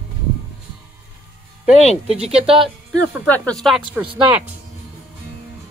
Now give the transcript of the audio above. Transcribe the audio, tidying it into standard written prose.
Bang! Did you get that? Beer for breakfast, facts for snacks.